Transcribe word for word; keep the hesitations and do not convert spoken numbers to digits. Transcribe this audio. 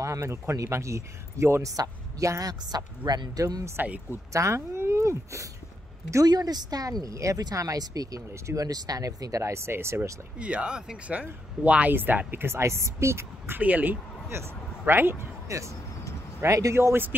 ว่ามนุษย์คนนี้บางทีโยนศัพท์ยากศัพท์ random ใส่กูจัง Do you understand me every time I speak English? Do you understand everything that I say, seriously? Yeah, I think so. Why is that? Because I speak clearly, Yes. right? Yes. Right? Do you always speak?